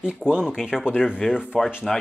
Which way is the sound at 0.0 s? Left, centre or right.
Centre.